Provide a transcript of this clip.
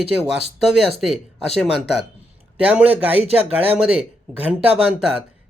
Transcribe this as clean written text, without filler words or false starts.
वास्तव्य असते असे मानतात. त्यामुळे गायीच्या गळ्यामध्ये घंटा बांधतात.